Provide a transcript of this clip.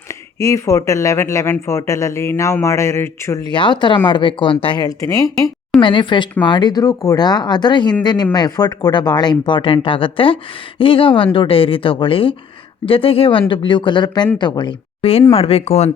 ಈ ಪೋರ್ಟಲ್ 1111 ಪೋರ್ಟಲಲ್ಲಿ ನಾವು ಮಾಡೋ ರಿಚುವಲ್ ಯಾವ ಥರ ಮಾಡಬೇಕು ಅಂತ ಹೇಳ್ತೀನಿ. ಮ್ಯಾನಿಫೆಸ್ಟ್ ಮಾಡಿದರೂ ಕೂಡ ಅದರ ಹಿಂದೆ ನಿಮ್ಮ ಎಫರ್ಟ್ ಕೂಡ ಭಾಳ ಇಂಪಾರ್ಟೆಂಟ್ ಆಗುತ್ತೆ. ಈಗ ಒಂದು ಡೈರಿ ತಗೊಳ್ಳಿ, ಜೊತೆಗೆ ಒಂದು blue colour pen ತಗೊಳ್ಳಿ. ಏನು ಮಾಡಬೇಕು ಅಂತ.